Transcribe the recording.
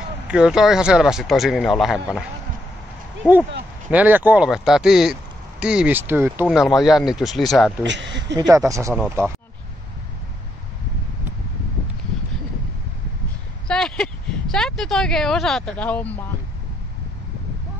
Kyllä toi ihan selvästi toi sininen on lähempänä. 4-3. Tää tiivistyy, tunnelman jännitys lisääntyy. Mitä tässä sanotaan? Sä et nyt oikein osaa tätä hommaa.